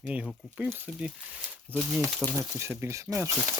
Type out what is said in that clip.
Я його купив собі. З однієї сторони тут ще більш-менш, щось.